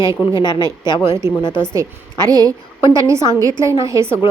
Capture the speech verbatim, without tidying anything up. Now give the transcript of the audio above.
ऐकून घेणार नाही. त्यावर ती म्हणत असते, अरे पण त्यांनी सांगितलंय ना हे सगळं.